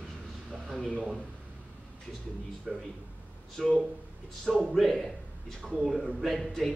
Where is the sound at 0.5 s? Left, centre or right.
Centre.